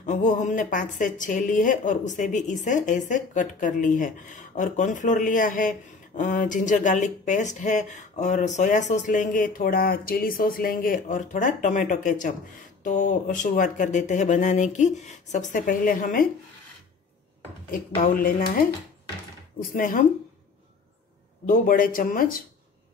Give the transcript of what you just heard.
वो हमने 5 से 6 ली है और उसे भी इसे ऐसे कट कर ली है। और कॉर्नफ्लोर लिया है, ginger garlic paste है और सोया सॉस लेंगे, थोड़ा चिली सॉस लेंगे और थोड़ा टोमेटो केचप। तो शुरुआत कर देते हैं बनाने की। सबसे पहले हमें एक बाउल लेना है, उसमें हम 2 बड़े चम्मच।